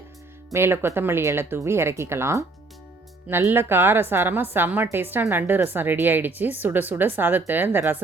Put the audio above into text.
மேலே கொத்தமல்லி இலை தூவி இறக்கிக்கலாம். நல்ல காரசாரமாக செம்ம டேஸ்ட்டாக நண்டு ரசம் ரெடி ஆகிடுச்சு. சுட சுட சாதத்தை இந்த ரச.